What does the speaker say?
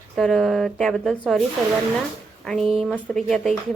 तर त्याबद्दल सॉरी सर्वांना. आणि मस्तपैकी आता इथे.